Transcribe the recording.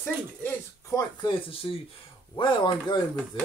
Think it's quite clear to see where I'm going with this.